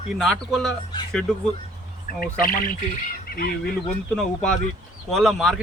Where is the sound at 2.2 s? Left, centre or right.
Left.